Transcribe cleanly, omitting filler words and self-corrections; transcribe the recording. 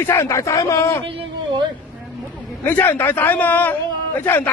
差人大晒啊嘛！你差人大晒啊嘛！你差人大。